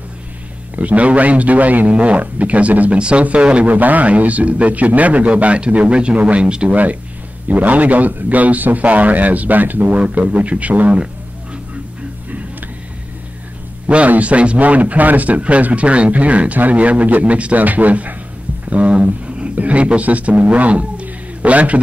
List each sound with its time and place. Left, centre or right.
0.7 s speech: right
13.8 s speech: right